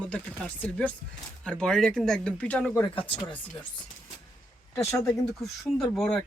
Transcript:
মধ্যে একটা টার্সেল বিয়ার্স, আর বডিটা কিন্তু একদম পিটানো করে কাজ করা আছে বিয়ার্স। এটার সাথে কিন্তু খুব সুন্দর বড়।